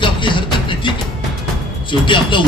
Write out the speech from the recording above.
आपली हरकत नाही, ठीक आहे. शेवटी आपला.